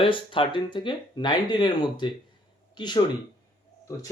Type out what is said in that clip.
বয়স 13 থেকে 19-এর মধ্যে, কিশোরী। তো।